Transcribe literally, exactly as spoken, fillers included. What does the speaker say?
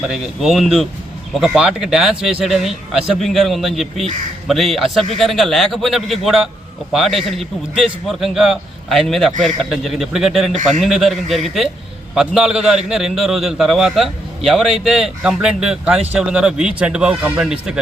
మరి గోవిందు ఒక పాటకి డ్యాన్స్ వేశాడని అసభ్యకరంగా ఉందని చెప్పి, మరి అసభ్యకరంగా లేకపోయినప్పటికీ కూడా ఒక పాట వేశాడని చెప్పి ఉద్దేశపూర్వకంగా ఆయన మీద ఎఫ్ఐఆర్ కట్టడం జరిగింది. ఎప్పుడు కట్టారంటే పన్నెండో తారీఖున జరిగితే పద్నాలుగో తారీఖునే రెండో రోజుల తర్వాత ఎవరైతే కంప్లైంట్ కానిస్టేబుల్ ఉన్నారో వి చంటిబాబు కంప్లైంట్ ఇస్తే.